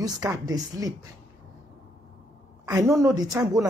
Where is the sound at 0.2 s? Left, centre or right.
Centre.